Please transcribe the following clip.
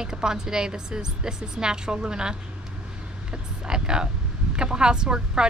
Makeup on today. This is natural Luna, because I've got a couple housework projects.